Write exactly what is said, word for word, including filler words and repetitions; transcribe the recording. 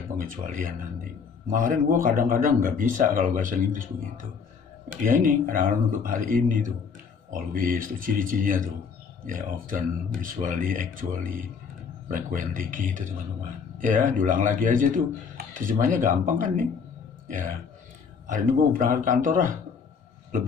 Pengecualian nanti. Kemarin gue kadang-kadang nggak bisa kalau bahasa Inggris begitu. Ya, ini kadang-kadang untuk hari ini tuh always tuh ciri-cirinya tuh ya, often, usually, actually, frequently gitu, teman-teman. Ya, diulang lagi aja tuh, terjemahnya gampang kan nih. Ya, hari ini gue berangkat kantor lah.